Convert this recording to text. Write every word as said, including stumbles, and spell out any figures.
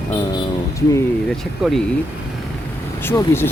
어, 주민의 책거리 추억이 있으신.